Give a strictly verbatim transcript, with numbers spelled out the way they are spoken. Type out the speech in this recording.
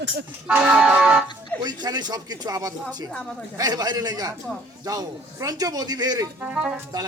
ওইখানে সবকিছু আবাদ হচ্ছে। এই বাইরে লেগা যাও পঞ্চবতী ভেরে।